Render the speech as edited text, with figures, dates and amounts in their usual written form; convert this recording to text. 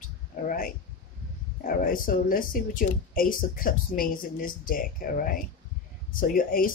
All right. All right, so let's see what your Ace of Cups means in this deck, all right? So your Ace